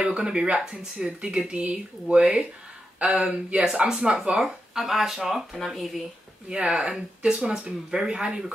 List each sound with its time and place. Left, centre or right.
0.0 s speech: centre
6.5 s speech: centre